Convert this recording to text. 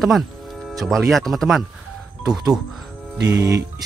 Teman, coba lihat teman-teman. Tuh, tuh di.